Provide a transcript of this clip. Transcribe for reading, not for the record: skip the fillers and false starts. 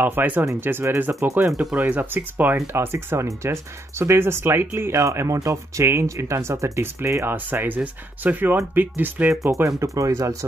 57 inches, whereas the Poco M2 Pro is of 6.67 inches. So there is a slightly amount of change in terms of the display sizes. So if you want big display, Poco M2 Pro is also